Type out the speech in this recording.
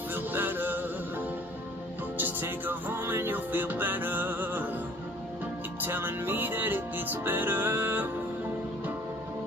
Feel better. Just take her home and you'll feel better. You're telling me that it gets better.